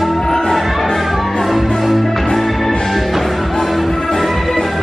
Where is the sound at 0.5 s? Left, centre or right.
Centre.